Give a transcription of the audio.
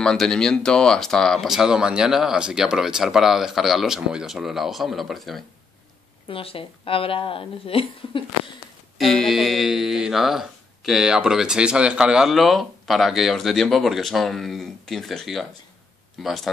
Mantenimiento hasta pasado mañana, así que aprovechar para descargarlo. Se ha movido solo la hoja, me lo parece a mí. No sé, habrá, no sé. Y nada, que aprovechéis a descargarlo para que os dé tiempo porque son 15 gigas. Bastante.